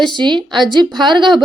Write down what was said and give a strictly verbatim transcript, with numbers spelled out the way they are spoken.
तशी आजी फार घाबर.